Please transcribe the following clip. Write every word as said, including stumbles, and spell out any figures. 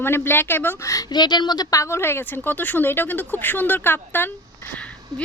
মানে ব্ল্যাক এবং রেডের মধ্যে পাগল হয়ে গেছেন, কত সুন্দর। এটাও কিন্তু খুব সুন্দর কাপ্তান।